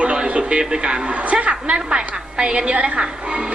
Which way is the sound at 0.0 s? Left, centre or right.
Right.